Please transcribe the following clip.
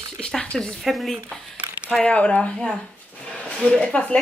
Ich dachte, die Family Feier oder ja, würde etwas länger.